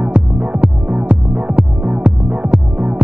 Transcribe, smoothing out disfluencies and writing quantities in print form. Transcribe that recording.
(no speech)